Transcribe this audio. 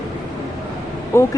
Oak.